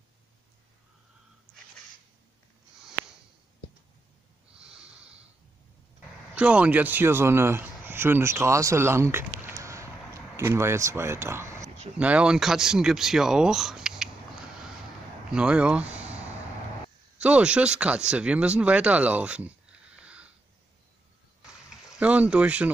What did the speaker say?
Ja, und jetzt hier so eine schöne Straße lang. Gehen wir jetzt weiter. Naja, und Katzen gibt's hier auch. Naja. So, tschüss Katze, wir müssen weiterlaufen. Ja, und durch den